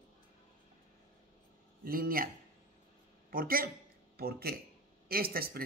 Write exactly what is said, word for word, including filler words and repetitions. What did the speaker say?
Lineal. ¿Por qué? Porque esta expresión